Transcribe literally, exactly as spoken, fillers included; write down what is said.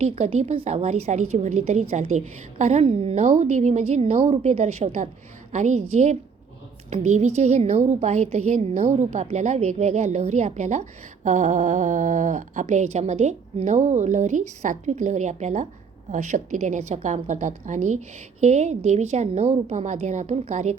कधी पण सहावारी साडीची भरली तरी चालते, कारण नऊ देवी म्हणजे नऊ रूपे दर्शवतात. आणि जे देवीचे हे नऊ रूप आहे, तर हे नऊ रूप आपल्याला वेगवेगळ्या लहरी आपल्याला आपल्या याच्यामध्ये नऊ लहरी, सात्विक लहरी आपल्याला शक्ती देण्याचं काम करतात. आणि हे देवीच्या नऊ रूपामाध्यमातून कार्य.